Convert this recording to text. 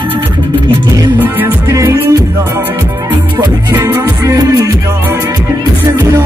¿Y quién te has creído? ¿Por qué no has venido? Seguro.